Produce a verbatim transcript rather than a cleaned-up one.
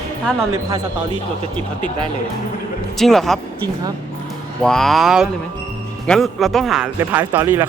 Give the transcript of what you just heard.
ถ้าเรา reply story เราจะจีบเขาติดได้เลย จริงเหรอครับ จริงครับ ว้าว ได้เลยไหม งั้นเราต้องหา reply story แล้ว